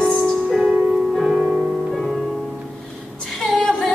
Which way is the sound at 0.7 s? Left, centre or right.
Right.